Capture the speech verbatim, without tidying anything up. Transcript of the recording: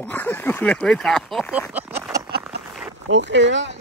กูเลยไม่ถาม โอเคฮะ